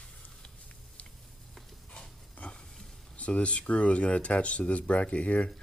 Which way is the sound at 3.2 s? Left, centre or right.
Left.